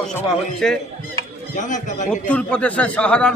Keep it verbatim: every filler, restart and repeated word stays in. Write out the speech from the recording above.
সভা হচ্ছে উত্তরপ্রদেশের সাহারান।